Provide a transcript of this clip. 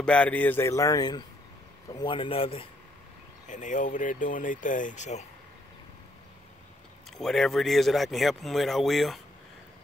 About it is they learning from one another, and they over there doing their thing. So whatever it is that I can help them with, I will.